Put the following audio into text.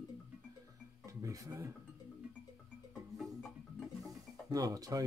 To be fair. No, I'll tell